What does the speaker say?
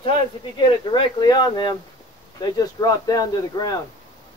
Sometimes if you get it directly on them, they just drop down to the ground.